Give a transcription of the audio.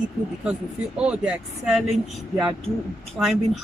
People because we feel, oh, they're excelling, they are climbing.